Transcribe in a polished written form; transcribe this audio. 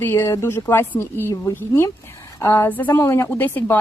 Дуже класні і вигідні. За замовлення у 10 балів.